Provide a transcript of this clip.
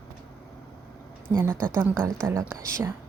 Yan, natatanggal talaga siya.